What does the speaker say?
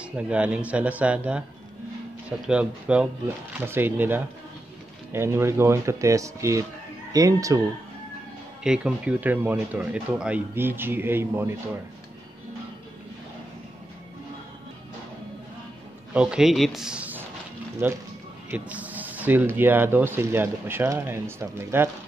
Na galing sa Lazada sa 12.12 na sale nila. And we're going to test it into a computer monitor. Ito ay VGA monitor. Okay, look, it's selyado pa siya and stuff like that.